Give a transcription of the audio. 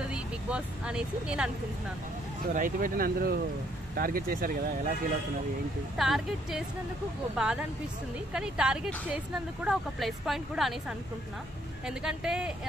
Big boss అనేసి నేను అనుకుంటున్నాను. సో రైతు బిడ్డని అందరూ టార్గెట్ చేశారు కదా, ఎలా ఫీల్ అవుతున్నారు ఏంటి? టార్గెట్ చేసినందుకు బాధ అనిపిస్తుంది, కానీ టార్గెట్ చేసినందుకు కూడా ఒక ప్లస్ పాయింట్ కూడా అనేసి అనుకుంటున్నా. ఎందుకంటే